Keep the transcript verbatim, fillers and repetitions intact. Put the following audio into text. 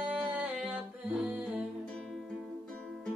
Up.